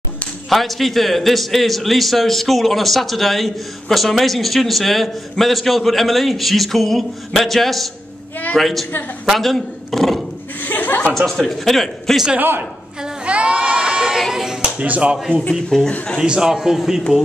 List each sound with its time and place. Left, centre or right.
0.5 s a man's voice: centre
10.6 s chuckle: left
11.1 s a man's voice: centre
12.4 s a man's voice: right
13.2 s crowd: right
14.3 s a sound: centre
14.9 s speech: right
15.7 s a man's voice: centre
16.2 s a man's voice: centre